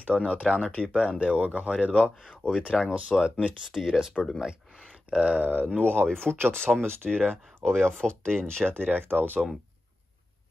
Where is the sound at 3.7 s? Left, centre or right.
Centre.